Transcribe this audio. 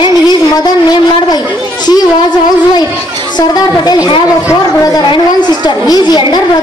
And his mother named Ladbai. She was housewife. Sardar Patel have a four brother and one sister. His elder brother.